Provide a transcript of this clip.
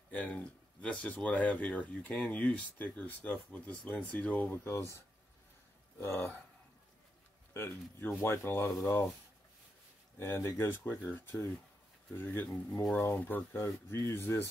And that's just what I have here. You can use thicker stuff with this linseed oil because you're wiping a lot of it off, and it goes quicker too because you're getting more on per coat. If you use this,